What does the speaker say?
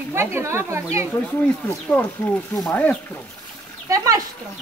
No, porque como yo soy su instructor, su maestro. ¿Qué maestro?